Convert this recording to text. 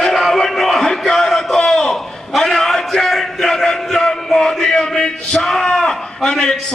રાવણનો અહંકાર હતો અને આજે નરેન્દ્ર મોદી, અમિત શાહ અને એક.